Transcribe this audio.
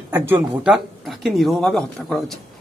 একজন ভোটার, তাকে নিরীহভাবে হত্যা করা হচ্ছে।